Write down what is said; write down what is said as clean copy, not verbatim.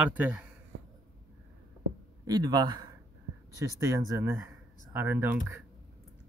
I dwa czyste języny z Arendonk.